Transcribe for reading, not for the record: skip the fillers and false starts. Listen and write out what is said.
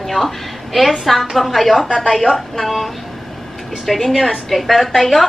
Nyo is hakbang kayo, tatayo ng straight, hindi naman straight, pero tayo.